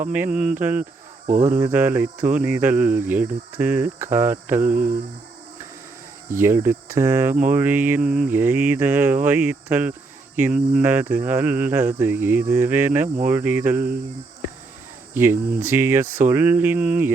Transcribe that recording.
என்றல் ஒருதலை துணிதல் எடுத்து காட்டல். எடுத்த மொழியின் எய்த வைத்தல் இன்னது அல்லது இதுவென மொழிதல். எஞ்சிய சொல்லின்.